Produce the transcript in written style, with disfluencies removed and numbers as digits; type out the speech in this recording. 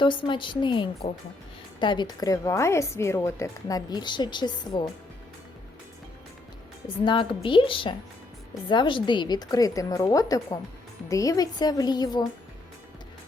Смачненького та відкриває свій ротик на більше число. Знак більше завжди відкритим ротиком дивиться вліво.